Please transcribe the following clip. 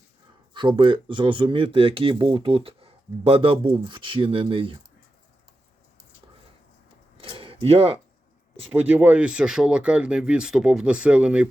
Щоб зрозуміти, який був тут бадабум вчинений. Я сподіваюся, що локальним відступом в населений